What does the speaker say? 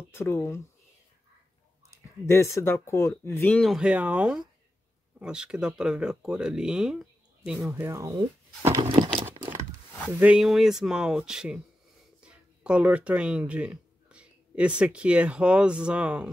Outro desse da cor Vinho Real. Acho que dá para ver a cor ali. Vinho Real. Vem um esmalte Color Trend. Esse aqui é rosa.